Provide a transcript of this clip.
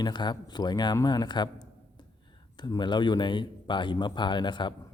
นะครับ สวยงามมากนะครับ เหมือนเราอยู่ในป่าหิมพานต์เลยนะครับ